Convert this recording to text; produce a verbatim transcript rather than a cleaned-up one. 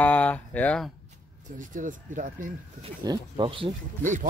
Ya. Soll ich dir das wieder abnehmen? Das ist Ya, brauchst du? Nee, ich brauche.